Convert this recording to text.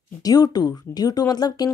Due to मतलब किन।